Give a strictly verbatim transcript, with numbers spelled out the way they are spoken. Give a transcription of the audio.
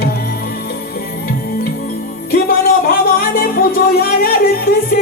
की मनोभावाने पूजूया या रिद्धी.